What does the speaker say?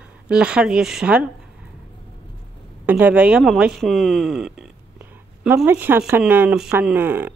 الآخر ديال الشهر. دابا ما بغيتش هكا نبقى.